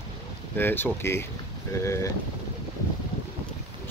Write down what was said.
It's okay.